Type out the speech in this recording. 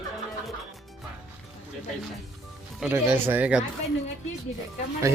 บ่ได้ไปไส บ่ได้ไปไสก็ หายไป 1 อาทิตย์นี่แหละกลับมา